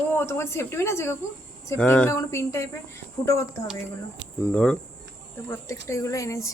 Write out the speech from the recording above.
ও তোমার safety pin আছে কাকু? সেফটি পিন বা কোনো পিন টাইপের ফুটো করতে হবে এগুলো। ধরো। তো প্রত্যেকটা এগুলো এনেছি।